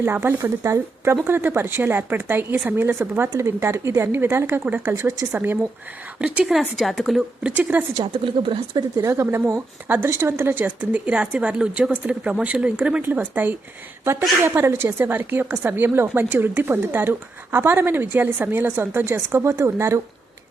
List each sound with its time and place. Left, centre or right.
0.0 s a woman's voice: right
0.6 s a woman's voice: right
6.1 s speech: centre
6.5 s a woman's voice: centre
7.4 s speech: centre
7.9 s speech: right
9.0 s speech: right; by 13.0 s centre
13.0 s a woman's voice: right